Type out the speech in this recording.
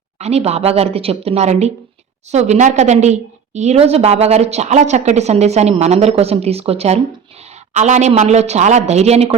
అని బాబాగారితో చెప్తున్నారండి. సో విన్నారు కదండి, ఈరోజు బాబాగారు చాలా చక్కటి సందేశాన్ని మనందరి కోసం తీసుకొచ్చారు. అలానే మనలో చాలా ధైర్యాన్ని కూడా.